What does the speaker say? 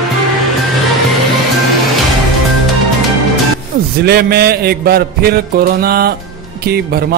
जिले में एक बार फिर कोरोना की भरमार।